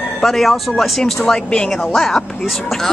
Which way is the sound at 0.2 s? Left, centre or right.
Centre.